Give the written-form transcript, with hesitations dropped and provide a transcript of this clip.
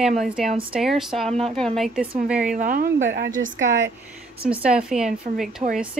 Family's downstairs, so I'm not going to make this one very long, but I just got some stuff in from Victoria's.